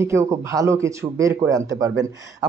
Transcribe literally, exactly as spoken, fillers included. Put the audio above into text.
থেকেও খুব ভালো কিছু বের করে আনতে পারবেন।